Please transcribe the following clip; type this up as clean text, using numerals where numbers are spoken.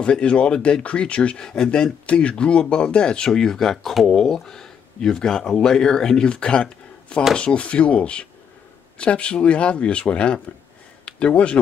It is all the dead creatures, and then things grew above that. So you've got coal, you've got a layer, and you've got fossil fuels. It's absolutely obvious what happened. There was no